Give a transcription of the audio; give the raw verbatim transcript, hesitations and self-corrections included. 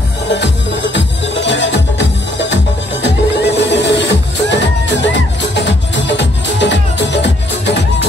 (no speech)